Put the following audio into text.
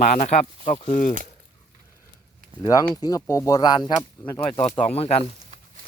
มานะครับก็คือ เหลืองสิงคโปร์โบราณครับไม่น้อยต่อสองเหมือนกัน